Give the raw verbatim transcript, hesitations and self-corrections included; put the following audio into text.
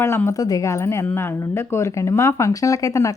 వాళ్ళ అమ్మతో దిగాలని ఎన్నాళ్ళ నుండో కోరికండి. మా ఫంక్షన్లకైతే నాకు.